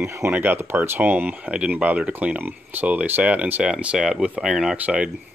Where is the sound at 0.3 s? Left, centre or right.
Right.